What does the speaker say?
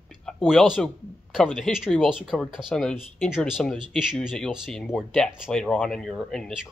We also covered the history. We also covered some of those intro to some of those issues that you'll see in more depth later on in this.